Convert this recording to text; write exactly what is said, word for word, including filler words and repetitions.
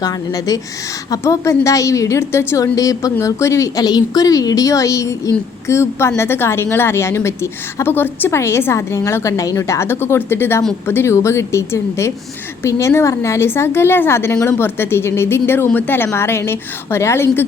കാണുന്നത്. അപ്പോൾ ഇപ്പം എന്താ ഈ വീഡിയോ എടുത്ത് വെച്ചുകൊണ്ട് ഇപ്പം നിങ്ങൾക്കൊരു അല്ല എനിക്കൊരു വീഡിയോ ആയി, എനിക്ക് ഇപ്പം അന്നത്തെ കാര്യങ്ങൾ അറിയാനും പറ്റി. അപ്പോൾ കുറച്ച് പഴയ സാധനങ്ങളൊക്കെ ഉണ്ടായിരുന്നു കേട്ടോ. അതൊക്കെ കൊടുത്തിട്ട് ഇതാ മുപ്പത് രൂപ കിട്ടിയിട്ടുണ്ട്. പിന്നെയെന്ന് പറഞ്ഞാൽ സകല സാധനങ്ങളും പുറത്തെത്തിയിട്ടുണ്ട്. ഇതിന്റെ റൂമിൽ തലമാറയാണ്. ഒരാൾ എനിക്ക്.